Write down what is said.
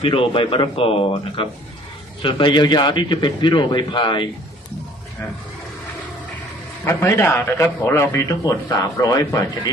พิโรใบมะละกอนะครับ ส่วนใบยาวๆนี่จะเป็นพิโรใบพาย พันไม้ด่างนะครับของเรามีทั้งหมด 300 กว่าชนิด